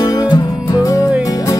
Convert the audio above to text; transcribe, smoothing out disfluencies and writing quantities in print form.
Em ơi anh.